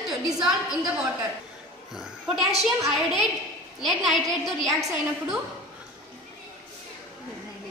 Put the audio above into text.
Dissolve in the water. Potassium iodide lead నైట్రేట్తో reacts అయినప్పుడు.